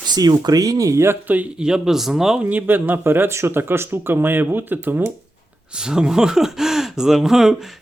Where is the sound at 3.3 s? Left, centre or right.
Right.